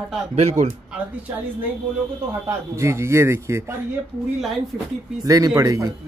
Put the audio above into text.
हटा दूंगा। बिल्कुल। 38-40 नहीं बोलोगे तो हटा दूंगा। जी जी, ये देखिए। पर ये पूरी लाइन 50 पीस लेनी पड़ेगी।